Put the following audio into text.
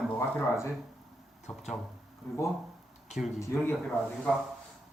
뭐가 필요하지? 접점. 그리고 기울기. 기울기가 필요하지. 그러니까.